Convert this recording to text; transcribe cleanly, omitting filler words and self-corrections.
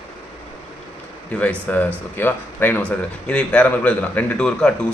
Divisors. ஓகேவா? Prime numbers இது வேற மாதிரி கூட எழுதலாம். ரெண்டு டூ இருக்கா? டூ.